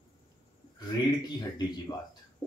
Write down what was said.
रीढ़ की हड्डी की बात।